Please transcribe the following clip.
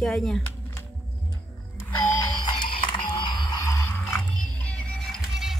Chơi nha.